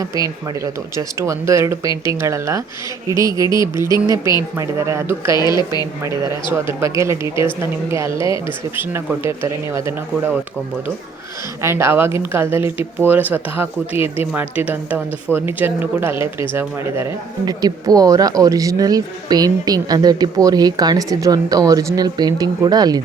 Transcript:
Paint ಮಾಡಿರೋದು. Just ಒಂದು ಎರಡು ಪೇಂಟಿಂಗ್ಗಳಲ್ಲ, ಇಡೀ ಇಡೀ ಬಿಲ್ಡಿಂಗ್ನೇ ಪೇಂಟ್ ಮಾಡಿದ್ದಾರೆ. ಅದು ಕೈಯಲ್ಲೇ ಪೇಂಟ್ ಮಾಡಿದ್ದಾರೆ. ಸೊ ಅದ್ರ ಬಗ್ಗೆ ಎಲ್ಲ ಡೀಟೇಲ್ಸ್ನ ನಿಮಗೆ ಅಲ್ಲೇ ಡಿಸ್ಕ್ರಿಪ್ಷನ್ನ ಕೊಟ್ಟಿರ್ತಾರೆ, ನೀವು ಅದನ್ನು ಕೂಡ ಓದ್ಕೊಬೋದು. ಆ್ಯಂಡ್ ಆವಾಗಿನ ಕಾಲದಲ್ಲಿ ಟಿಪ್ಪು ಅವರು ಸ್ವತಃ ಕೂತಿ ಎದ್ದು ಮಾಡ್ತಿದ್ದಂಥ ಒಂದು ಫರ್ನಿಚರ್ನು ಕೂಡ ಅಲ್ಲೇ ಪ್ರಿಸರ್ವ್ ಮಾಡಿದ್ದಾರೆ. ಆ್ಯಂಡ್ ಟಿಪ್ಪು ಅವರ ಒರಿಜಿನಲ್ ಪೇಂಟಿಂಗ್, ಅಂದರೆ ಟಿಪ್ಪು ಅವರು ಹೇಗೆ ಕಾಣಿಸ್ತಿದ್ರು ಅಂತ ಒರಿಜಿನಲ್ ಪೇಂಟಿಂಗ್ ಕೂಡ ಅಲ್ಲಿದೆ.